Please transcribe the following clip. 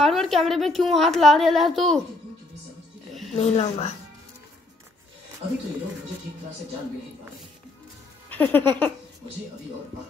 बार बार कैमरे में क्यों हाथ ला रहा है तू? नहीं लाऊंगा। अभी तो ये लोग मुझे ठीक तरह से जान भी नहीं पा रहे। मुझे अभी और।